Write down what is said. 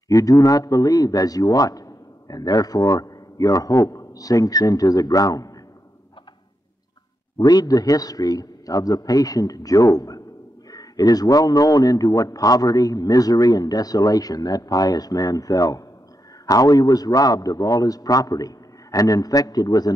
You do not believe as you ought, and therefore your hope sinks into the ground. Read the history of the patient Job. It is well known into what poverty, misery, and desolation that pious man fell, how he was robbed of all his property and infected with an